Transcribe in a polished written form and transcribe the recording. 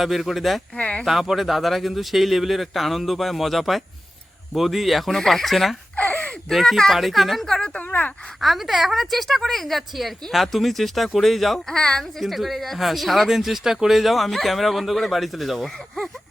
বের করে দেয়। হ্যাঁ। তারপরে দাদারা কিন্তু সেই লেভেলের একটা আনন্দ পায়, মজা পায়। বৌদি এখনো পাচ্ছে না, দেখি পারে কিনা। কমেন্ট করো তোমরা, আমি তো এখনো চেষ্টা করে যাচ্ছি আর কি। হ্যাঁ, তুমি চেষ্টা করেই যাও। হ্যাঁ, আমি চেষ্টা করে যাচ্ছি। কিন্তু হ্যাঁ, সারাদিন চেষ্টা করে যাও, আমি ক্যামেরা বন্ধ করে বাড়ি চলে যাব।